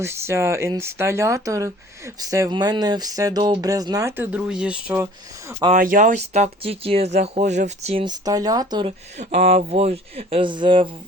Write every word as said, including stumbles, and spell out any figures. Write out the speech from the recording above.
Інсталятор, все, в мене все добре. Знаєте, друзі, що а, я ось так тільки заходжу в цей інсталятор, а, во, з,